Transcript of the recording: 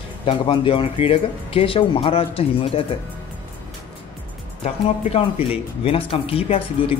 දඟපන්දු යවන ක්‍රීඩක කේශව් මහරාජ්ට හිමිව ඇත. දකුණු අප්‍රිකානු පිලේ වෙනස්කම් කිහිපයක් සිදුව.